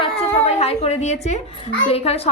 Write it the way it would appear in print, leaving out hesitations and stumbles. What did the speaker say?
আচ্ছা, সবাই হাই করে দিয়েছে। তো এখানে।